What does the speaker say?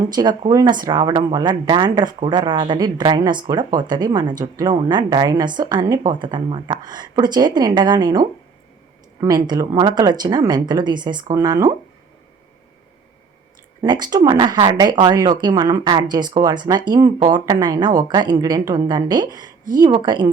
మంచిగా కూల్నెస్ రావడం వల్ల డాండ్రఫ్ కూడా రాదండి, డ్రైనెస్ కూడా పోతుంది. మన జుట్టులో ఉన్న డ్రైనెస్ అన్నీ పోతుంది అనమాట. ఇప్పుడు చేతి నిండగా నేను మెంతులు, మొలకలు వచ్చిన మెంతులు తీసేసుకున్నాను. నెక్స్ట్ మన హెయిర్ డై ఆయిల్లోకి మనం యాడ్ చేసుకోవాల్సిన ఇంపార్టెంట్ అయిన ఒక ఇంగ్రీడియంట్ ఉందండి. ఈ ఒక